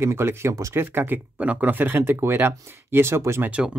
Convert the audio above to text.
Que mi colección pues crezca, que, bueno, conocer gente cubera, y eso pues me ha hecho